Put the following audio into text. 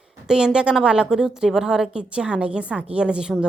তো এন দিয়ে কেন ভালো করে উতরিবার হরে কিচ্ছে হানে গিয়ে সাঁকি গেলেছি সুন্দর।